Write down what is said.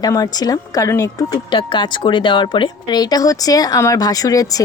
মারছিলাম, কারণ একটু টুকটাক কাজ করে দেওয়ার পরে। আর এটা হচ্ছে আমার ভাসুরের ছেলে।